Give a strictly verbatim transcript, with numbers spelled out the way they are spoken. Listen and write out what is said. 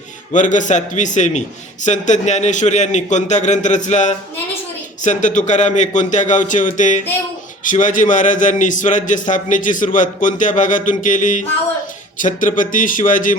वर्ग सातवी सेमी. संत ज्ञानेश्वर यांनी कोणता ग्रंथ रचला? ज्ञानेश्वरी. संत तुकाराम हे कोणत्या गावचे होते? देहू. शिवाजी महाराजांनी स्वराज्य स्थापनेची सुरुवात कोणत्या भागातून केली? मावळ. छत्रपती शिवाजी.